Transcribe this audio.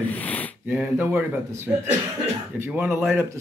Yeah, and don't worry about the street. If you want to light up the